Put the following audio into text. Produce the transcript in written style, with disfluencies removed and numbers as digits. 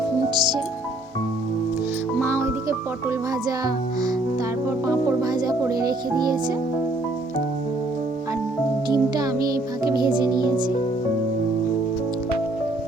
ফুটছে। মা ওইদিকে পটল ভাজা, তারপর পাঁপড় ভাজা করে রেখে দিয়েছে। আর ডিমটা আমি এই ফাঁকে ভেজে নিয়েছি।